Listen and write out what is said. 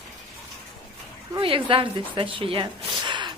Ну, як завжди, все, що є.